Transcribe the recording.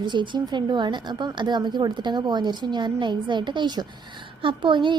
ചേച്ചിയും ഫ്രണ്ടുമാണ്. അപ്പം അത് അമ്മയ്ക്ക് കൊടുത്തിട്ടങ്ങ് പോകാൻ വിചാരിച്ചു. ഞാൻ നൈസായിട്ട് കഴിച്ചു. അപ്പോൾ ഇങ്ങനെ.